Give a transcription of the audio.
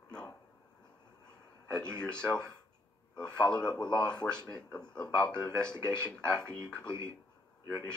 No. Had you yourself followed up with law enforcement about the investigation after you completed your initial